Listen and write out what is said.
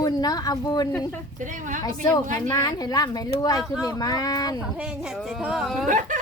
บุญเนาะเอาบุญ ให้โชคให้มานให้ร่ำให้รวยคือแม่มาน เพลงหัดใจทอง